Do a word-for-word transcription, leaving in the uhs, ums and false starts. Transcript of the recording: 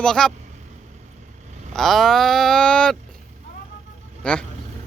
บอกครับ อ่า นะ